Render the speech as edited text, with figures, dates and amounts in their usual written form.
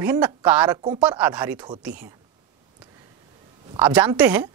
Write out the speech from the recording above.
विभिन्न कारकों पर आधारित होती हैं। आप जानते हैं।